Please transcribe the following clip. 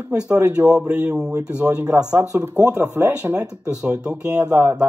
Uma história de obra aí, um episódio engraçado sobre contra-flecha, né, pessoal? Então quem é da